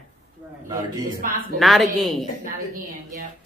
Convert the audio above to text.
Right. Not again. Not again. Not again. Yep.